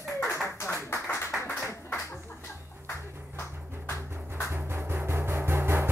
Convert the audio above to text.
آفرین.